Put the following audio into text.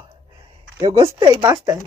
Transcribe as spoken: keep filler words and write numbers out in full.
Eu gostei bastante.